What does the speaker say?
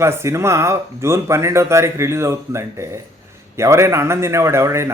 ఆ cinema June 12వ తారీఖు release అవుతుందంటే ఎవరైనా అన్నం తినేవాడు ఎవరైనా.